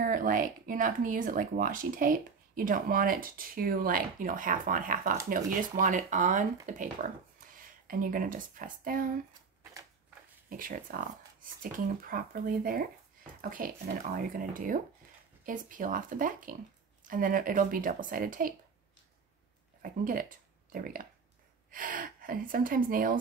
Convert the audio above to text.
Like, you're not going to use it like washi tape. You don't want it to, like, you know, half on, half off. No, you just want it on the paper. And you're going to just press down. Make sure it's all sticking properly there. Okay, and then all you're going to do is peel off the backing. And then it'll be double-sided tape. If I can get it. There we go. And sometimes nails